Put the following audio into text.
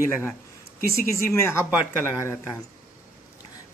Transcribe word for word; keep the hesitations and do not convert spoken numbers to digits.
ये लगा है, किसी किसी में हाफ बाट का लगा रहता है।